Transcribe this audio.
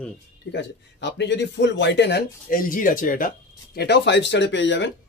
ঠিক আছে। আপনি যদি ফুল হোয়াইটে নেন, এলজির আছে এটা, এটাও 5 স্টারে পেয়ে যাবেন।